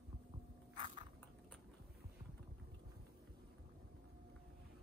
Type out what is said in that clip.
(no speech)